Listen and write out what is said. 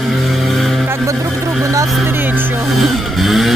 Как бы друг другу навстречу.